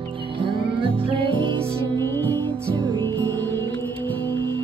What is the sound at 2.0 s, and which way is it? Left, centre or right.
Music, centre.